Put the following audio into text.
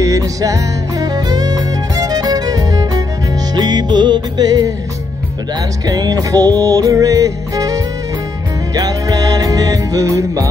Inside. Sleep would be best, but I just can't afford a rest. Got a ride in Denver tomorrow.